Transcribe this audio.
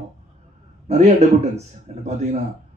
நிறைய டெபுட்டன்ஸ் என்ன பார்த்தீங்கன்னா.